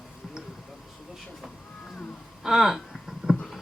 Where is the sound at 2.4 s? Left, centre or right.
Centre.